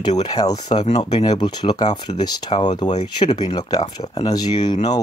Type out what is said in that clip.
Do with health, I've not been able to look after this tower the way it should have been looked after. And as you know,